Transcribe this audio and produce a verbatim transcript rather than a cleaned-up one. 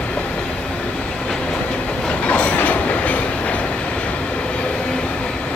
(no speech)